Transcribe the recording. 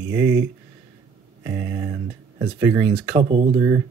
And has figurines cup holder.